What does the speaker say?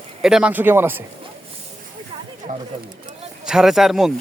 এটার মাংস কেমন আছে? 4.5 মণ।